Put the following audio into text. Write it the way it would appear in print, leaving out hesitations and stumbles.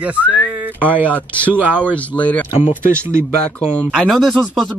Yes, sir. All right, y'all, 2 hours later, I'm officially back home. I know this was supposed to